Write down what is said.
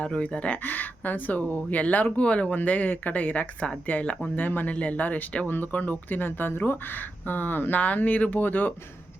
ಇದ್ದಾರೆ. ಸೊ ಎಲ್ಲರಿಗೂ ಅಲ್ಲಿ ಒಂದೇ ಕಡೆ ಇರೋಕ್ಕೆ ಸಾಧ್ಯ ಇಲ್ಲ. ಒಂದೇ ಮನೇಲಿ ಎಲ್ಲರೂ ಎಷ್ಟೇ ಹೊಂದ್ಕೊಂಡು ಹೋಗ್ತೀನಿ ಅಂತಂದರೂ ನಾನಿರ್ಬೋದು.